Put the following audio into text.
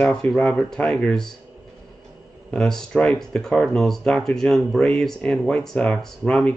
Alfie Robert Tigers. Striped, the Cardinals. Dr. Jung, Braves and White Sox. Rami